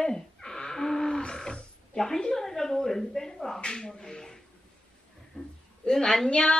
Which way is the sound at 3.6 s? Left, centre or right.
Centre.